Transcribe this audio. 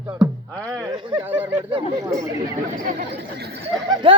சொல்றேன். உனக்கும் சாவு வர மாட்டேங்குது, அவனுக்கும் வர மாட்டேங்குது.